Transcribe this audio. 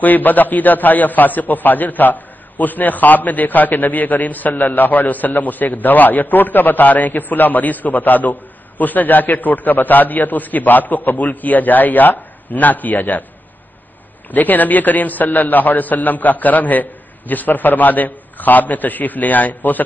कोई बदअकीदा था या फासिक व फाजिर था, उसने ख्वाब में देखा कि नबी करीम सल्लल्लाहु अलैहि वसल्लम उसे एक दवा या टोटका बता रहे हैं कि फलां मरीज को बता दो, उसने जाके टोटका बता दिया, तो उसकी बात को कबूल किया जाए या ना किया जाए। देखें, नबी करीम सल्लल्लाहु अलैहि वसल्लम का करम है जिस पर फरमा दें, ख्वाब में तशरीफ़ ले आए, हो सकता।